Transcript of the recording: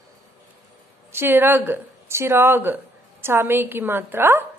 चिरग, चिराग, चा में की मात्रा।